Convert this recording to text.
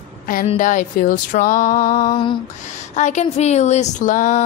And I feel strong. I can feel Islam.